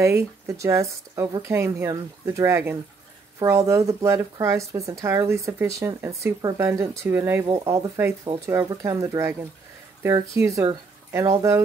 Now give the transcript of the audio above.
They, the just, overcame him, the dragon. For although the blood of Christ was entirely sufficient and superabundant to enable all the faithful to overcome the dragon, their accuser, and although